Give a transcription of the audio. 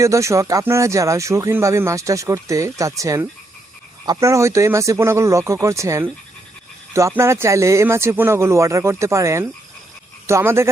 প্রিয় দর্শক, আপনারা যারা শৌখিনভাবে মাছ চাষ করতে চাচ্ছেন, আপনারা হয়তো এই মাছের পোনাগুলো লক্ষ্য করছেন। তো আপনারা চাইলে এই মাছের পোনাগুলো অর্ডার করতে পারেন। তো আমাদের।